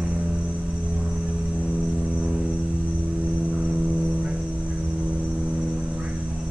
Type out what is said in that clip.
(no speech)